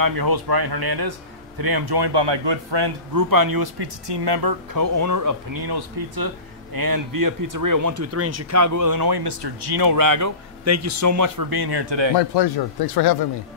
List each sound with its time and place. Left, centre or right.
0.0 s a man's voice: right
3.2 s speech: right
12.2 s speech: left